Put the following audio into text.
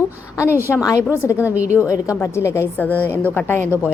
അതിനുശേഷം ഐബ്രോസ് എടുക്കുന്ന വീഡിയോ എടുക്കാൻ പറ്റില്ല ഗൈസ്, അത് എന്തോ കട്ടായി എന്തോ പോയത്.